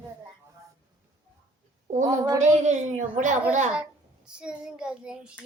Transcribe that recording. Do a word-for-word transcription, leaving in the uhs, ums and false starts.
Oğlum buraya görünüyor. Buraya buraya. Arkadaşlar, sizin gözleriniz.